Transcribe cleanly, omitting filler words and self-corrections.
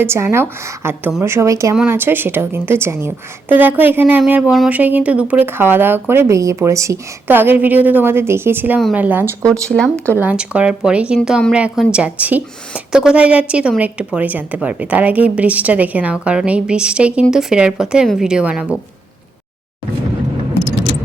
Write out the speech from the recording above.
জানাও, আর তোমরা সবাই কেমন আছো সেটাও কিন্তু জানিও। তো দেখো, এখানে আমি আর বরমশাই কিন্তু দুপুরে খাওয়া দাওয়া করে বেরিয়ে পড়েছি। তো আগের ভিডিওতে তোমাদের দেখিয়েছিলাম আমরা লাঞ্চ করছিলাম। তো লাঞ্চ করার পরেই কিন্তু আমরা এখন যাচ্ছি। তো কোথায় যাচ্ছি তোমরা একটু পরে জানতে পারবে। তার আগে এই ব্রিজটা দেখে নাও, কারণ এই ব্রিজটাই কিন্তু ফেরার পথে আমি ভিডিও বানাবো।